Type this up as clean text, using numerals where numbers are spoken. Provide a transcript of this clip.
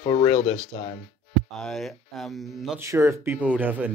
For real this time. I am not sure if people would have a